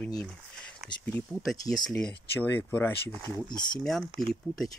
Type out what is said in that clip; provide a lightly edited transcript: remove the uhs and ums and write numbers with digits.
Ними. То есть перепутать, если человек выращивает его из семян, перепутать.